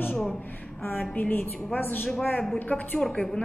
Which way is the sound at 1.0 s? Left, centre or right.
Left.